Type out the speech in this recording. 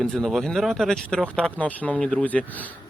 Бензинового генератора чотирьохтактного, шановні друзі.